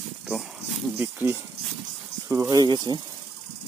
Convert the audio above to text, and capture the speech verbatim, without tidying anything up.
তো বিক্রি শুরু হয়ে গেছে।